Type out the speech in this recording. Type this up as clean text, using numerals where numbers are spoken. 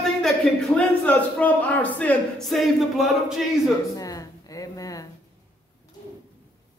Thing that can cleanse us from our sin, save the blood of Jesus. Amen. Amen.